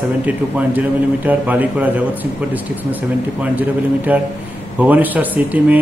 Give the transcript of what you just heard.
72.0 millimetre, Balikuda Jagatsinghpur district में 70.0 millimetre, Bhubaneswar city में